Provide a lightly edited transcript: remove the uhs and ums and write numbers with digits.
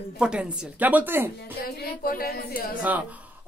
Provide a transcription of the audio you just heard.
Potential. क्या बोलते हैं? Electric potential. हाँ।